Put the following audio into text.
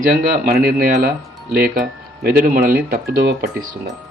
నిజంగా మన నిర్ణయాలా లేక మెదడు మనల్ని తప్పుదోవ పట్టిస్తుందా?